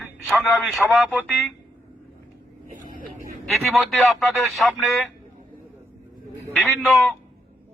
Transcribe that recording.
সংগ্রামী সভাপতি ইতিমধ্যে আপনাদের সামনে বিভিন্ন।